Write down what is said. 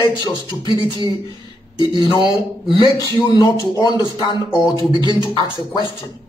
Let your stupidity make you not to understand or to begin to ask a question.